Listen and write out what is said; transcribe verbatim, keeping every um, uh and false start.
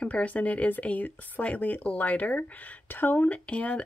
Comparison, it is a slightly lighter tone and